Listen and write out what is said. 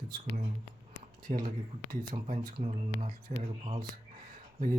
తెచ్చుకుని చీరలకి కుట్టి సంపాదించుకునే వాళ్ళు ఉన్నారు. చీరకి ఫాల్స్ అలాగే.